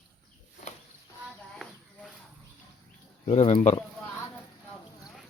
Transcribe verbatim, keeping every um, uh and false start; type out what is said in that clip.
ಇವರೇ ಮೆಂಬರ್.